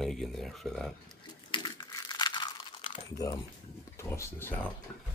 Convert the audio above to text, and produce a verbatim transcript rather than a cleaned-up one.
Egg in there for that. And um, toss this out.